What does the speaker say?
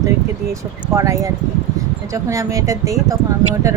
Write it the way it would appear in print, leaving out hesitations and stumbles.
ওদেরকে দিয়ে এসব করাই আর কি। যখনই আমি এটা দিই তখন আমি ওটার।